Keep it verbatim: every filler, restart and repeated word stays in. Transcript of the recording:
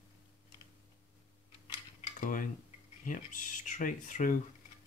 Going, yep, straight through.